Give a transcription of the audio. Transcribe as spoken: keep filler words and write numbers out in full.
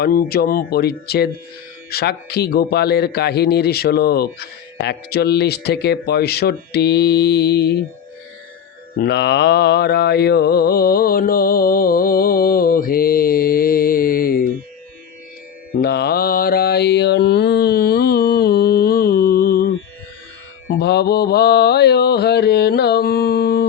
পঞ্চম পরিচ্ছেদ, সাক্ষী গোপালের কাহিনীর শ্লোক একচল্লিশ থেকে পঁয়ষট্টি। নারায়ণ হে নারায়ণ ভব ভয় হরণম।